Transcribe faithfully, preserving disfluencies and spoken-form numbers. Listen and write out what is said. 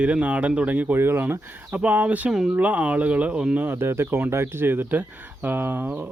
നാടൻ തുടങ്ങിയ കോഴികളാണ്. അപ്പോൾ ആവശ്യമുള്ള ആളുകൾ ഒന്ന് അദ്ദേഹത്തെ കോൺടാക്റ്റ് ചെയ്തിട്ട് ആ,